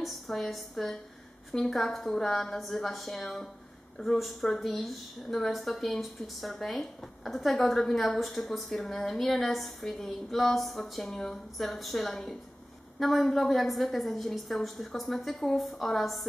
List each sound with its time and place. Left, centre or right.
0.0 s a woman's voice: centre